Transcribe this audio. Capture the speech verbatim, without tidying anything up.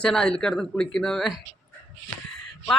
അതിൽ കിടന്ന് കുളിക്കുന്നവ.